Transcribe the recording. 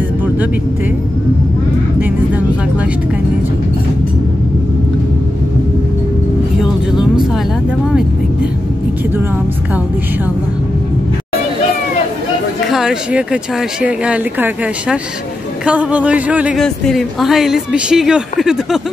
Burada bitti. Denizden uzaklaştık anneciğim. Yolculuğumuz hala devam etmekte. İki durağımız kaldı inşallah. Karşıyaka çarşıya geldik arkadaşlar. Kalabalığı şöyle göstereyim. Aha, Elis bir şey gördü.